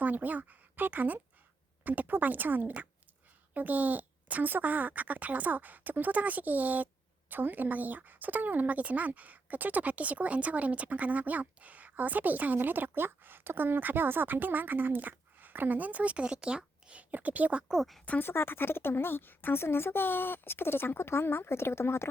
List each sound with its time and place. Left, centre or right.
0.0 s speech: right; by 17.8 s centre
18.2 s speech: left